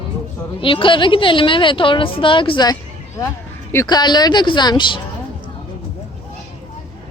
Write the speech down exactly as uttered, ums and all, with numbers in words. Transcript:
Yukarı gidelim, evet, orası daha güzel. Yukarıları da güzelmiş.